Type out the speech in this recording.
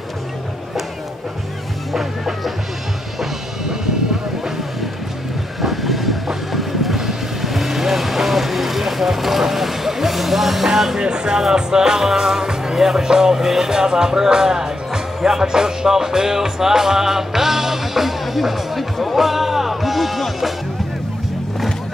Я пришел тебя забрать. Я хочу, чтоб ты узнала. Там.